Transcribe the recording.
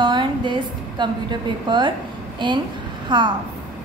Turn this computer paper in half.